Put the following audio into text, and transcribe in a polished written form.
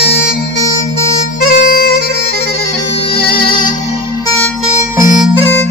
(no speech)